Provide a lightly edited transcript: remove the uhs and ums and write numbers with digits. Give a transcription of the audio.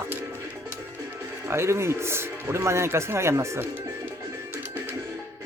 아, 이름이 오랜만에 하니까 생각이 안 났어.